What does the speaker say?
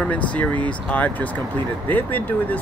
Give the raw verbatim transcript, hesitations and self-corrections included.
Series I've just completed. They've been doing this.